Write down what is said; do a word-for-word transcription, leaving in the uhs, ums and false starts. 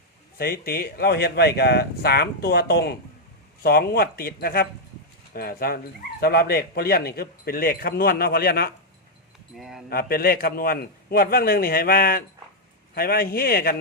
สถิติเราเฮ็ดไว้กับสามตัวตรง สองงวดติดนะครับ อ่าสำสำหรับเลขพ่อเลี้ยนนี่คือเป็นเลขคำนวณเนาะพ่อเลี้ยนเนาะ แม่น อ่าเป็นเลขคำนวณ งวดว่างหนึ่งนี่ให้ว่า ให้ว่าเฮกัน